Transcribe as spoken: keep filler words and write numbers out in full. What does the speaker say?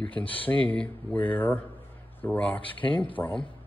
You can see where the rocks came from.